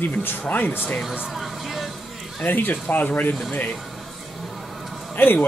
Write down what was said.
Even trying to stay in this. And then he just plows right into me. Anyway.